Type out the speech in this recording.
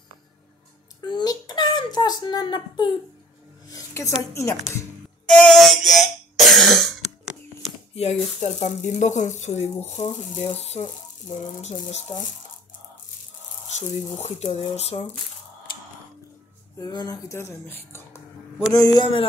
Microondas, nana. Que son inap. Y aquí está el pan Bimbo con su dibujo de oso. Bueno, no sé dónde está. Su dibujito de oso. Lo van a quitar de México. Bueno, yo ya me la